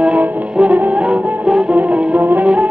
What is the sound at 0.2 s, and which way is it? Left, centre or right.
Music, right.